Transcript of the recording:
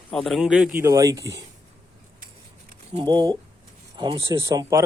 अधरंगे की दवाई की, वो हमसे संपर्क।